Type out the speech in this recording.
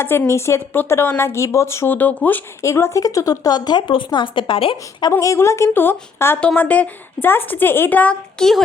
নিষেধ, প্রতারণা, গীবত, সুদ ও ঘুষ, এগুলো থেকে চতুর্থ অধ্যায়ে প্রশ্ন আসতে পারে। এবং এগুলো কিন্তু তোমাদের জাস্ট যে এটা কি।